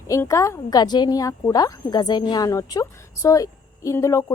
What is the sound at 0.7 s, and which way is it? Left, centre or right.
A woman's voice, left.